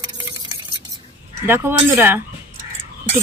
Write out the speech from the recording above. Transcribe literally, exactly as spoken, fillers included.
দেখো বন্ধুরা, একটু।